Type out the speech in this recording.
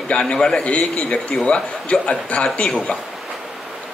जानने वाला एक ही व्यक्ति होगा जो अध्याती होगा।